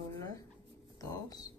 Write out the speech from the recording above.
1, 2.